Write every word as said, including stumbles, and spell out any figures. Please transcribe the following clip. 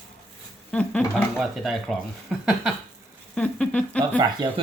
ผู้พันว่าจะได้ของ ตอนฝากเขียวขึ้น